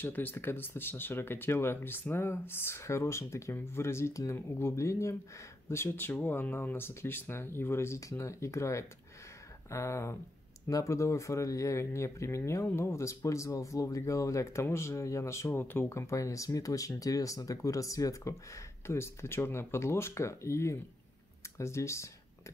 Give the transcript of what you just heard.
То есть такая достаточно широкотелая блесна с хорошим таким выразительным углублением, за счет чего она у нас отлично и выразительно играет. На прудовой форели я ее не применял, но вот использовал в ловле головля. К тому же я нашел вот у компании Smith очень интересную такую расцветку. То есть это черная подложка и здесь